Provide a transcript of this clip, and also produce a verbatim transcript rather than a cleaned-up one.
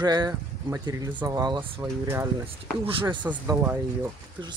Уже материализовала свою реальность и уже создала ее. Ты же.